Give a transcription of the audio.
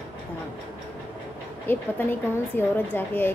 था। ये पता नहीं कौन सी औरत जाके।